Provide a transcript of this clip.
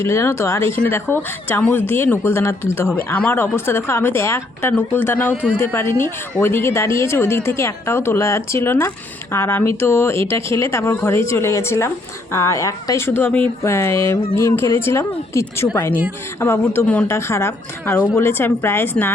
জানো তো। আর এখানে দেখো চামচ দিয়ে নকুলদানা তুলতে হবে। আমার অবস্থা দেখো, আমি তো একটা নকুলদানাও তুলতে পারিনি। ওইদিকে দাঁড়িয়েছে, ওইদিক থেকে একটাও তোলা যাচ্ছিল না। আর আমি তো এটা খেলে তারপর ঘরেই চলে গেছিলাম। আর একটাই শুধু আমি গেম খেলেছিলাম, কিচ্ছু পাইনি। আর বাবুর তো মনটা খারাপ। আর ও বলেছে আমি প্রাইজ না।